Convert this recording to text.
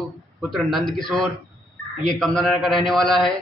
पुत्र नंद किशोर, ये कमलानगर का रहने वाला है।